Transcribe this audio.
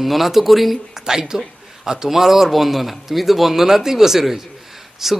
বন্দনা তো করিনি, তাই তো। আর তোমার আবার বন্দনা, তুমি তো বন্দনাতেই বসে রয়েছো।